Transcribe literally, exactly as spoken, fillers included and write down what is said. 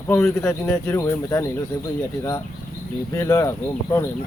ပေါရီကတဲ့တင်းနဲ့ကျရုံဝဲမတန်နေလို့စေပွေရတဲ့ကဒီဘေးလောရာကိုမကောင်းနိုင်။